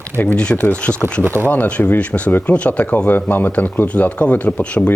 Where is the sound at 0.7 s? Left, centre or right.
Centre.